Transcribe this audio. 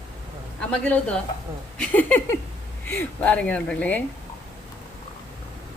அம்மா கிலோ ஊற்றுவோம். பாருங்க நண்பர்களே.